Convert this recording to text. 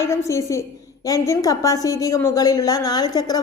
1000 cc engine കപ്പാസിറ്റിക്ക് മുകളിലുള്ള നാല് ചക്ര.